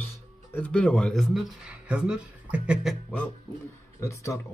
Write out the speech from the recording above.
It's been a while, isn't it? Hasn't it? Well, let's start.